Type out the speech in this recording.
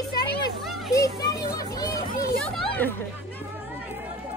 He said it was easy.